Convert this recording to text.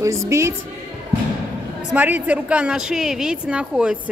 Сбить. Смотрите, рука на шее, видите, находится.